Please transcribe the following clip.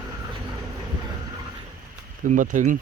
เพิ่งมาถึง